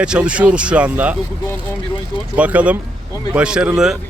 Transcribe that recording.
Çalışıyoruz şu anda. 9, 10, 11, 12, 13, Bakalım başarılı.